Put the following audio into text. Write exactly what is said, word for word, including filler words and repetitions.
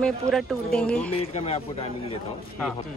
में पूरा टूर देंगे। दो मिनट का मैं आपको टाइमिंग देता हूँ। हाँ।